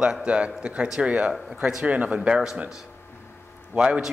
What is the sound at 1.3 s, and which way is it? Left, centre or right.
Speech, centre.